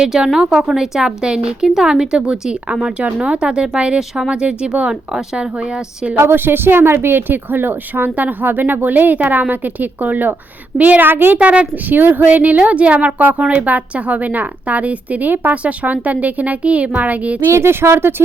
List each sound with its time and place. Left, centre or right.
0.0 s a woman's voice: centre
6.1 s a woman's voice: right
11.1 s speech: right
11.3 s a woman's voice: right
11.7 s a woman's voice: right
17.5 s speech: right